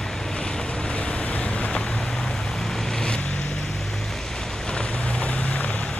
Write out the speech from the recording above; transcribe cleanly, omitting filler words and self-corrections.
(no speech)